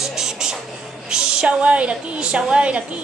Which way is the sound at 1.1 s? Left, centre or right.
Centre.